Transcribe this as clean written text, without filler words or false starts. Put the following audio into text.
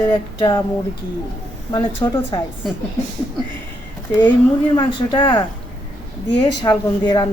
একটা মুরগি, মানে ছোট সাইজ। তো এই মুরগির মাংসটা দিয়ে শালগম দিয়ে রান্না।